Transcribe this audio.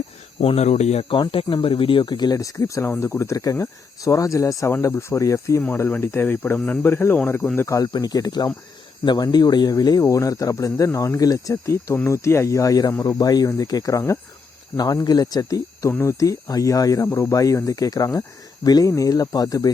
ஓனருடைய contact number வீடியோக்கு கீழே டிஸ்கிரிப்ஷனில் வந்து கொடுத்துருக்கேங்க. ஸ்வராஜில் 744 FE model வண்டி தேவைப்படும் நண்பர்கள் ஓனருக்கு வந்து கால் பண்ணி கேட்டுக்கலாம். இந்த வண்டியுடைய விலை ஓனர் தரப்புலேருந்து 4,95,000 ரூபாய் வந்து கேட்குறாங்க. 4,95,000 ரூபாய் வந்து கேட்குறாங்க. விலை நேரில் பார்த்து.